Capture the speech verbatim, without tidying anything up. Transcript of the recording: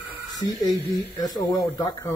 C A D S O L dot com.